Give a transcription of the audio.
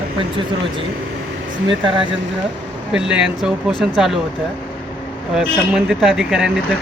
25 रोजी स्मिता राजेंद्र पिल्ले यांचं उपोषण चालू होतं. संबंधित अधिकाऱ्यांनी.